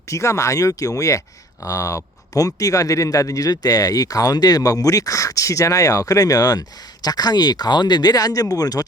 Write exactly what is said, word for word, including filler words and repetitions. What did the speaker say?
비가 많이 올 경우에 어, 봄비가 내린다든지 이럴 때 이 가운데 막 물이 칵 치잖아요. 그러면 작황이 가운데 내려앉은 부분은 좋.